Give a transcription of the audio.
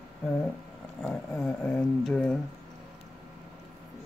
And.